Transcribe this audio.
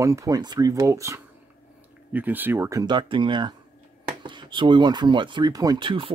1.3 volts. You can see we're conducting there. So we went from what, 3.24